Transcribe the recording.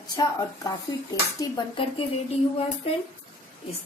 अच्छा और काफी टेस्टी बनकर के रेडी हुआ है फ्रेंड। इस।